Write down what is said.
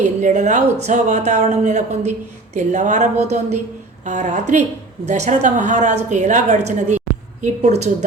ఎల్లెడలా ఉత్సవ వాతావరణం నెలకొంది. తెల్లవారబోతోంది. ఆ రాత్రి దశరథ మహారాజుకు ఎలా గడిచినది ఇప్పుడు చూద్దాం.